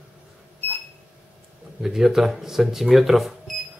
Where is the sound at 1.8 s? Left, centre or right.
Centre.